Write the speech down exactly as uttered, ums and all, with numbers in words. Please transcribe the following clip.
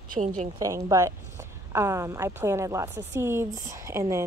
changing thing. But, um, I planted lots of seeds, and then